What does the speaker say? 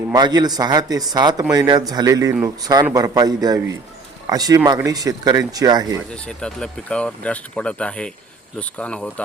मागील 6 ते 7 महिन्यात झालेली नुकसान भरपाई द्यावी, अशी मागणी शेतकऱ्यांची आहे. माझ्या शेतातल्या पिकावर डस्ट पडत आहे, नुकसान होत.